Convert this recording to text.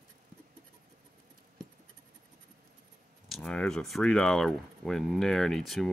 All right, there's a $3 win there. Need two